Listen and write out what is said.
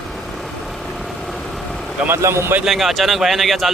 का मतलब मुंबईतल्यांका अचानक भयानक या चालू.